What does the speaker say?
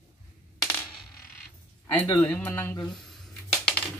Ayo dulu, yang menang dulu.